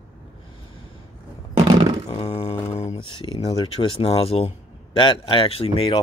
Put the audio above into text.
Let's see, another twist nozzle. That I actually made off.